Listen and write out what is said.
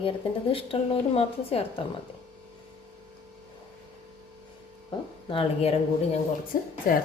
നാളികേരത്തിന്റെത് ഇഷ്ടമുള്ളവർ മാത്രം ചേർത്താൽ മതി. അപ്പോൾ നാളികേരം കൂടി ഞാൻ കുറച്ച് ചേർത്ത്.